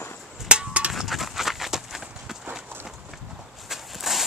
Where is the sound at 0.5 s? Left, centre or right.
Right.